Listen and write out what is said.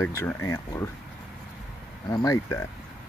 Legs are antler, and I made that.